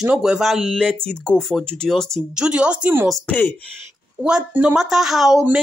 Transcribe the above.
She no go ever let it go for Judy Austin. Judy Austin must pay. What, no matter how many.